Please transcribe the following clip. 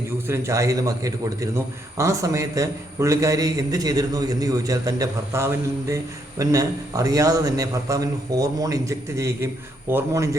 ജ്യൂസിലും ചായയിലും ഒക്കെ ആയിട്ട് കൊടുത്തിരുന്നു. ആ സമയത്ത് പുള്ളിക്കാരി എന്ത് ചെയ്തിരുന്നു എന്ന് ചോദിച്ചാൽ, തൻ്റെ ഭർത്താവിൻ്റെ പിന്നെ അറിയാതെ തന്നെ ഭർത്താവിന് ഹോർമോൺ ഇഞ്ചെക്റ്റ് ചെയ്യുകയും ഹോർമോൺ.